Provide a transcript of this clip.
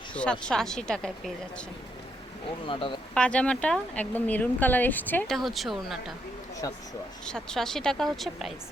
780 টাকায় পেয়ে যাচ্ছেন। ওড়নাটা। পাজামাটা একদম মেরুন কালার এসছে। এটা হচ্ছে ওড়নাটা। 780। 780 টাকা হচ্ছে প্রাইস।